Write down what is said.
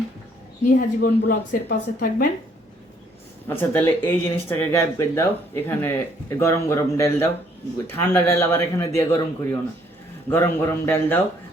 নিহা জীবন ব্লগসের পাশে থাকবেন। আচ্ছা, তাহলে এই জিনিসটাকে গায়েব করে দাও, এখানে গরম গরম ডাল দাও, ঠান্ডা ডাল আবার এখানে দিয়ে গরম করিও না, গরম গরম ডাল দাও।